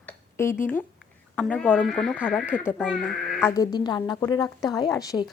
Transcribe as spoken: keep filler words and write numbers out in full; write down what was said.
এই দিনে আমরা গরম কোনো খাবার খেতে পাই না, আগের দিন রান্না করে রাখতে হয় আর সেই।